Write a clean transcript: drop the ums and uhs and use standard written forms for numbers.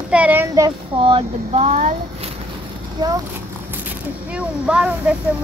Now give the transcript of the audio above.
Teren de fotbal și un bar unde se